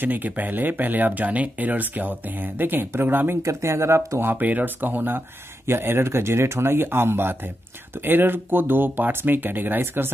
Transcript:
के पहले आप जानें एरर्स क्या होते हैं। देखें, प्रोग्रामिंग करते हैं अगर आप तो वहां पे एरर्स का होना या एरर का जनरेट होना ये आम बात है। तो एरर को दो पार्ट्स में कैटेगराइज कर।